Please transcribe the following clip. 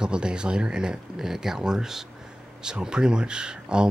Couple of days later, and it got worse. So pretty much all